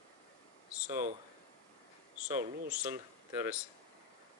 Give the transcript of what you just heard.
So loosen, there is.